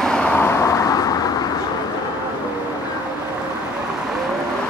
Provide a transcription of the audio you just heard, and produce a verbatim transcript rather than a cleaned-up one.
(no speech)